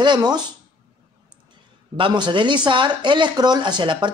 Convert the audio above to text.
Vamos a deslizar el scroll hacia la parte